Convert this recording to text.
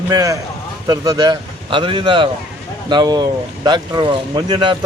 ಹೆಮ್ಮೆ ತರ್ತದೆ. ಅದರಿಂದ ನಾವು ಡಾಕ್ಟರ್ ಮಂಜುನಾಥ್.